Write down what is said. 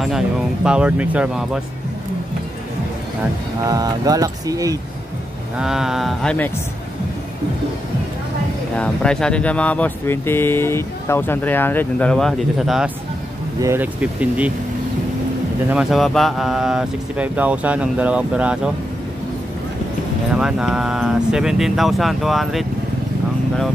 Ano, yung powered mixer mga boss. Yan, Galaxy 8 na IMAX. Yan, price natin dyan mga boss, 28,300 yung dalawa dito sa taas, DLX 15D. Dito naman sa baba, 65,000 ang dalawang piraso. Yan naman, 17,200 ang dalawang.